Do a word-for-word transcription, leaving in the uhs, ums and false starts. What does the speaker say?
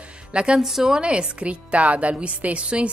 La canzone è scritta da lui stesso.